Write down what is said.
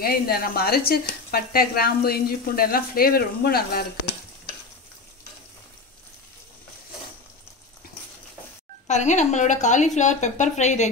இந்த நம்ம அரைச்சி பட்டை, கிராம்பு, இஞ்சி பூண்டு எல்லாம் ஃப்ளேவர் ரொம்ப நல்லா இருக்கு. பாருங்க, நம்மளோட cauliflower pepper fry.